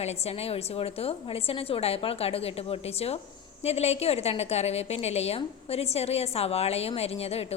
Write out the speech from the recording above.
വെളിച്ചെണ്ണ ഒഴിച്ചു കൊടുത്തു. വെളിച്ചെണ്ണ ചൂടായപ്പോൾ കടുക് ഇട്ട് പൊട്ടിച്ചു. ഇതിലേക്ക് ഒരു തണ്ട് കറിവേപ്പിന്റെ ഇലയും ഒരു ചെറിയ സവാളയും അരിഞ്ഞതും ഇട്ട്.